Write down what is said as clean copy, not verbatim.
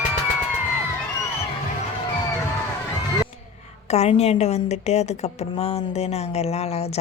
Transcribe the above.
கழனியாண்ட வந்துட்டு அதுக்கப்புறமா வந்து நாங்கள் எல்லாம் அழகாக.